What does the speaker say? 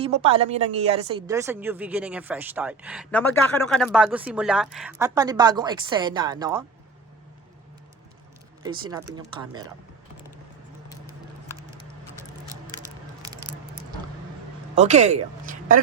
Mo pa alam yung nangyayari sa'yo, there's a new beginning and fresh start. Na magkakaroon ka ng bagong simula at panibagong eksena, no? Ayusin natin yung camera. Okay. And